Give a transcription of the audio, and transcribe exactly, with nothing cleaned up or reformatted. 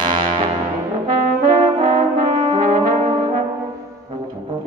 (no speech)